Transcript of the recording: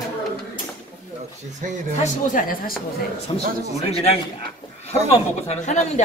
역시 생일은 45세 아니야, 45세. 우리는 그냥 하루만 먹고 사는. 하나님.